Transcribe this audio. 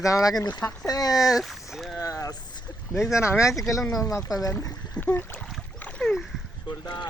আমরা কিন্তু সাকসেস। দেখছেন, আমি আজকে গেলাম না, মাছ পাবেন। শোলটা।